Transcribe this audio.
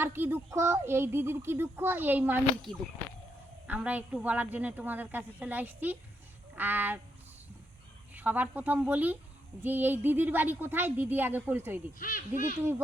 কি দুঃখ, এই দিদির কি দুঃখ, এই মামির কি দুঃখ, আমরা একটু বলার জন্য তোমাদের কাছে চলে আসছি। আর সবার প্রথম বলি যে এই দিদির বাড়ি কোথায়, দিদি আগে পরিচয় দিই। দিদি তুমি।